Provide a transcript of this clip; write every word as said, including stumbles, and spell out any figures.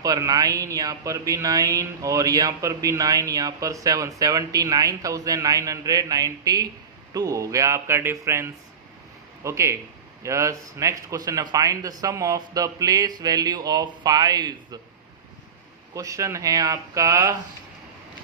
पर नाइन, यहाँ पर भी नाइन और यहाँ पर भी नाइन, यहाँ पर seven, seventy nine thousand nine hundred ninety two हो गया आपका difference. Okay, yes, next question है find the sum of the place value of five. Question है आपका।